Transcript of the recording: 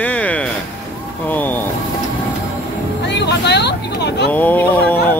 아니, 이거 맞아요? 이거 맞아? 오.